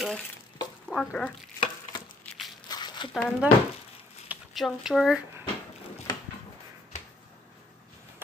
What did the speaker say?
The marker. Put that in the junk drawer.